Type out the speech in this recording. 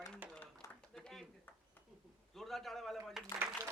The team. जोरदार टाळ्या व्हायला पाहिजे.